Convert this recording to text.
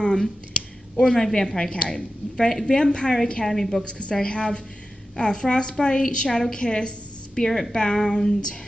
Or my Vampire Academy books, because I have Frostbite, Shadow Kiss, Spiritbound,